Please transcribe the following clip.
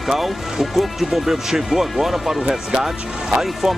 O Corpo de Bombeiros chegou agora para o resgate. A informação.